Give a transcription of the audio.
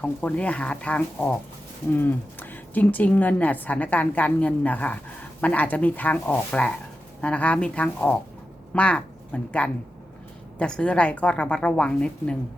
ของคนที่หาทางออก จริง ๆ เงินเนี่ยสถานการณ์การเงินนะคะมันอาจจะมีทางออกแหละนะคะ มีทางออกมากเหมือนกัน จะซื้ออะไรก็ระมัดระวังนิดนึง